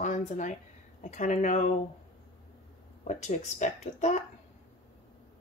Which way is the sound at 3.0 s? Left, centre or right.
Left.